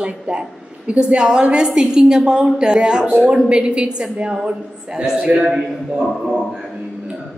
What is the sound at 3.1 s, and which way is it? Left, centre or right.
A woman's voice, right.